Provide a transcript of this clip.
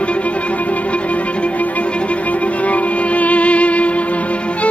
(no speech)